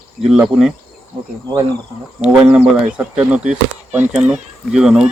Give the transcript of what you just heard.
जिल्हा Pune. Okay, mobile number सांगा. Mobile number आहे 97309509.